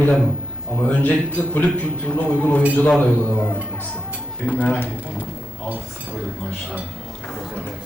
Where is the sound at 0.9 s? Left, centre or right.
Left.